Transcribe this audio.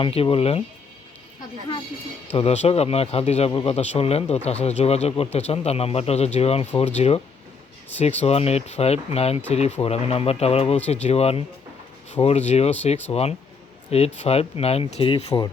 নাম কি বললেন? তো দর্শক, আপনারা খাদিজাপুর কথা শুনলেন, তো তার সাথে যোগাযোগ করতে চান, তার নাম্বারটা হচ্ছে 01406185934। আমি নাম্বারটা আবার বলছি, 01406185934।